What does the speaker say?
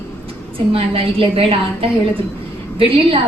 Cinema ಎಲ್ಲ ಈಗಲೇ ಬೇಡ ಅಂತ ಹೇಳಿದ್ರು. ಬಿಡಲಿಲ್ಲ.